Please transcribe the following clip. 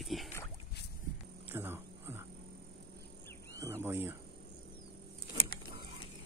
Aqui. Olha lá, ó. Olha lá. Olha lá a bolinha.